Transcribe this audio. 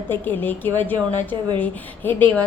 केले किंवा जेवणाच्या वेळी हे देवा.